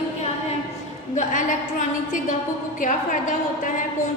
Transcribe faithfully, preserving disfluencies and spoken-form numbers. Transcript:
क्या है, इलेक्ट्रॉनिक से ग्राहकों को क्या फ़ायदा होता है, कौन।